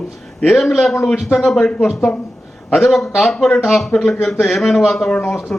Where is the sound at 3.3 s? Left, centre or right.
Centre.